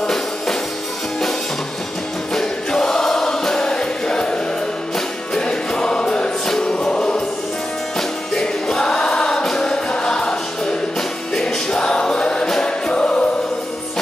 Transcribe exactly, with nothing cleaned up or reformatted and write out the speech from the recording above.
Willkommen in Köln, willkommen zu uns. Den braven Arschtritt, den schlauen Kunst.